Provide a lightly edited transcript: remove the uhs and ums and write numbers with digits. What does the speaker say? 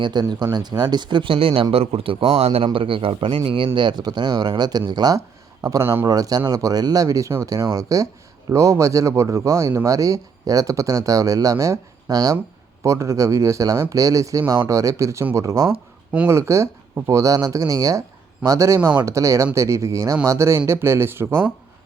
தெரிஞ்சுக்கணும்னு நினச்சிங்கன்னா டிஸ்கிரிப்ஷன்லேயே நம்பர் கொடுத்துருக்கோம். அந்த நம்பருக்கு கால் பண்ணி நீங்கள் இந்த இடத்த பற்றின விவரங்களை தெரிஞ்சுக்கலாம். அப்புறம் நம்மளோட சேனலில் போகிற எல்லா வீடியோஸுமே பார்த்திங்கன்னா உங்களுக்கு லோ பட்ஜெட்டில் போட்டிருக்கோம். இந்த மாதிரி இடத்த பற்றின தகவல் எல்லாமே நாங்கள் போட்டுருக்க வீடியோஸ் எல்லாமே ப்ளேலிஸ்ட்லேயும் மாவட்டம் வரைய பிரிச்சும் போட்டிருக்கோம். உங்களுக்கு இப்போ உதாரணத்துக்கு நீங்கள் மதுரை மாவட்டத்தில் இடம் தேடிட்டு இருக்கீங்கன்னா மதுரைன்ட்டு ப்ளேலிஸ்ட் இருக்கும்.